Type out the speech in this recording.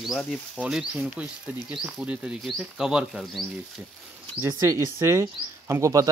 के बाद ये पॉलीथीन को इस तरीके से पूरी तरीके से कवर कर देंगे इससे, जिससे इससे हमको पता।